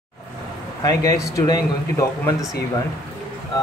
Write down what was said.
Hi guys, today I'm going to document this event.